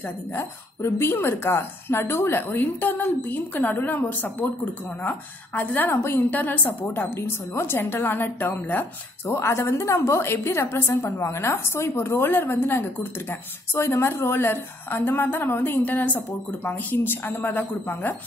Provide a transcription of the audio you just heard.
ஒரு பீம் இருக்கா, நடுவில் ஒரு இன்டர்னல் பீம்க்கு நடுவில் நம்ம ஒரு சப்போர்ட் கொடுக்குறோம்னா அதுதான் நம்ம இன்டர்னல் சப்போர்ட் அப்படின்னு சொல்லுவோம் ஜென்ரலான டேர்மில். ஸோ அதை வந்து நம்ம எப்படி ரெப்ரசன்ட் பண்ணுவாங்கன்னா, ஸோ இப்போ ரோலர் வந்து நான் இங்கே கொடுத்துருக்கேன். ஸோ இந்த மாதிரி ரோலர் அந்த மாதிரி தான் நம்ம வந்து இன்டர்னல் சப்போர்ட் கொடுப்பாங்க, ஹிஞ்ச் அந்த மாதிரி தான் கொடுப்பாங்க.